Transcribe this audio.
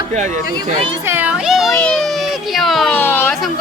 여기 보여주세요. 이 귀여워. 성공.